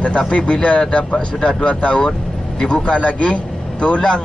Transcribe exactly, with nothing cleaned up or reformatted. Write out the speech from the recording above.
Tetapi bila dapat sudah dua tahun dibuka lagi tulang.